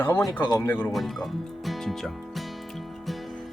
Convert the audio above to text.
하모니카가 없네, 그러고 보니까. 진짜.